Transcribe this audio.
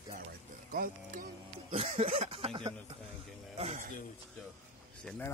Guy right there. Go. I ain't getting no thing in there. What's good with you though? Shit, man.